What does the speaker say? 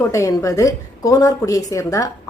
கோட்டை என்பது கோனார்குடியை சேர்ந்த